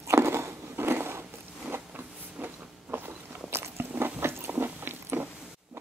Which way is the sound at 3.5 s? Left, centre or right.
Right.